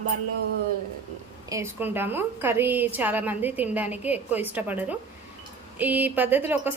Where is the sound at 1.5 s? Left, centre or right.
Centre.